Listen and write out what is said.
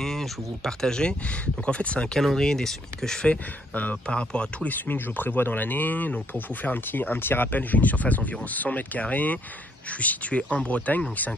Je vais vous le partager. Donc en fait, c'est un calendrier des semis que je fais par rapport à tous les semis que je prévois dans l'année. Donc pour vous faire un petit rappel, j'ai une surface d'environ 100 mètres carrés. Je suis situé en Bretagne, donc c'est un